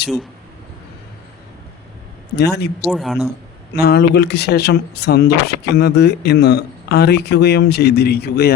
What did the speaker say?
ഞാൻ ഇപ്പോഴാണ് നാളുകൾക്ക് ശേഷം സന്തോഷിക്കുന്നത് എന്ന് അറിയിക്കുകയും ചെയ്തിരിക്കുകയാണ്.